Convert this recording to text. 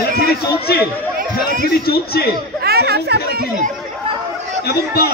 ঠেলি চলছে, ঠেলাঠেলি চলছে, চরম ঠেলাঠেলি এবং।